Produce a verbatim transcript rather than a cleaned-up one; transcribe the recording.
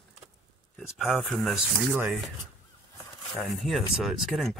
It's power from this relay down here, so it's getting